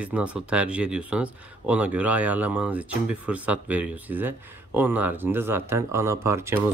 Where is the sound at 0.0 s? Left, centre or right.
Centre.